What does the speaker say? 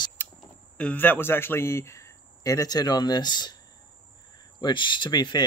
That was actually edited on this, which, to be fair,